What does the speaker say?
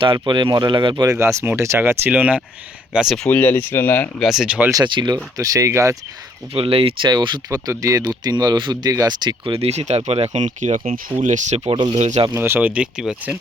তারপরে মরা লাগার পরে গাছ মোটে চাগাচ্ছিল না, গাছে ফুল জ্বালিয়েছিল না, গাছে ঝলসা ছিল। তো সেই গাছ উপরলে ইচ্ছায় ওষুধপত্র দিয়ে 2-3 বার ওষুধ দিয়ে গাছ ঠিক করে দিয়েছি। তারপর এখন কীরকম ফুল এসছে, পটল ধরেছে, আপনারা সবাই দেখতে পাচ্ছেন।